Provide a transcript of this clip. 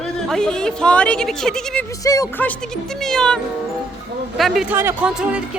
Ay fare gibi, kedi gibi bir şey yok. Kaçtı gitti mi ya? Ben bir tane kontrol edip.